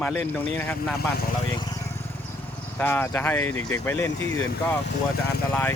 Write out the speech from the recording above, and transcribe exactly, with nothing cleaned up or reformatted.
มาเล่นตรงนี้นะครับ หน้าบ้านของเราเอง ถ้าจะให้เด็กๆไปเล่นที่อื่นก็กลัวจะอันตราย